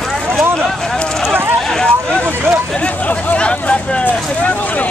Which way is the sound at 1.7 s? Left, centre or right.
Centre.